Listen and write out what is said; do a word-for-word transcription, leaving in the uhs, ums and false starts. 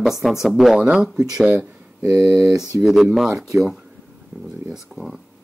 Abbastanza buona. Qui c'è, eh, si vede il marchio, vediamo se riesco a.